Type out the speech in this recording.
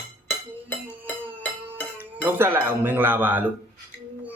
နှုတ်ဆက်လိုက်အောင်မင်္ဂလာပါလို့။